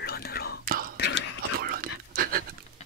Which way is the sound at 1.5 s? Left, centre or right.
Right.